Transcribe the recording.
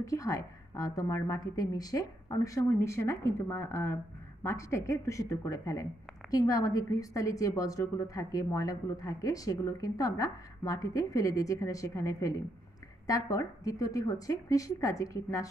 কি হয়, তোমার মাটিতে মিশে, অনেক সময় মিশে না, কিন্তু মাটিটাকে দূষিত করে ফেলে। কিংবা আমাদের গৃহস্থালী যে বজ্রগুলো থাকে, ময়লাগুলো থাকে, সেগুলো কিন্তু আমরা মাটিতে ফেলে দিই, যেখানে সেখানে ফেলি। তারপর দ্বিতীয়টি হচ্ছে কৃষিকাজে কীটনাশক।